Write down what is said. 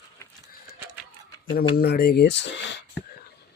അങ്ങനെ മണ്ണാടിയ കേസ്.